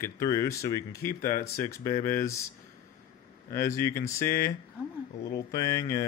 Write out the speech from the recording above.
It through so we can keep that 6 babies. As you can see, the little thing.